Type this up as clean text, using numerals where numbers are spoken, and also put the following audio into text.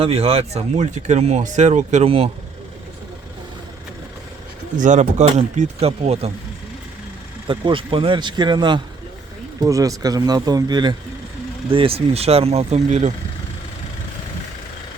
Навігація, мультикермо, сервокермо. Зараз покажемо під капотом. Також панель шкіряна, теж, скажімо, на автомобілі, дає свій шарм автомобілю.